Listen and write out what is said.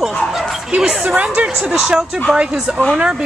He was surrendered to the shelter by his owner.